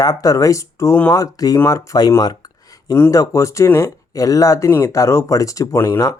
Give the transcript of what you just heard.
Chapter wise 2 mark, 3 mark, 5 mark இந்த question எல்லாத்தையும் நீங்கள் தரவு படிச்சுட்டு போனீங்கன்னா.